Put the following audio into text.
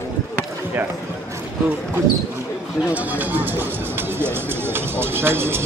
Yeah.